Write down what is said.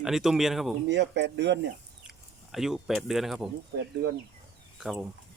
อันนี้ตัวเมียนะครับผม ตัวเมีย8 เดือนเนี่ย อายุ8 เดือนนะครับผม อายุ8 เดือน ครับผม